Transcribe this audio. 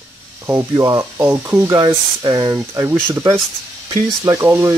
Hope you are all cool, guys, and I wish you the best. Peace, like always.